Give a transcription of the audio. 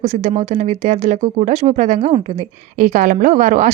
సిద్ధమవుతున్న విద్యార్థులకు కూడా శుభప్రదంగా ఉంటుంది. ఈ కాలంలో వారు.